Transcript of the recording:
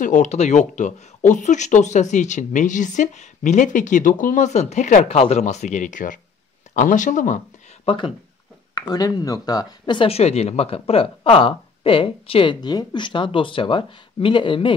Ortada yoktu. O suç dosyası için meclisin milletvekili dokunulmazlığını tekrar kaldırması gerekiyor. Anlaşıldı mı? Bakın önemli nokta. Mesela şöyle diyelim. Bakın buraya A, B, C diye 3 tane dosya var.